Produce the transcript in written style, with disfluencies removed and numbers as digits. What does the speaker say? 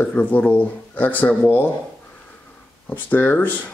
Decorative little accent wall upstairs.